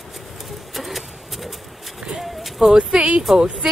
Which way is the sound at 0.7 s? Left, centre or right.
Centre.